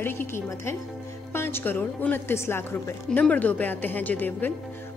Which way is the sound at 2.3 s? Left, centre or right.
Left.